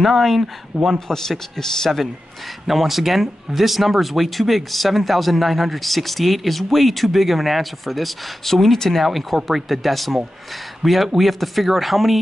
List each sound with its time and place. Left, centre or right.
0.0 s speech: centre
0.9 s a man's voice: centre
2.6 s speech: centre